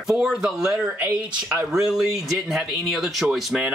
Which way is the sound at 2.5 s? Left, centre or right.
Centre.